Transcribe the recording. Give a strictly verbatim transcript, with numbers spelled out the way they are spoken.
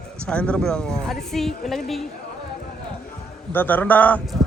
சாயந்தரம் போய் வாங்குவோம். அரிசி விலகடி. இந்த தரண்டா.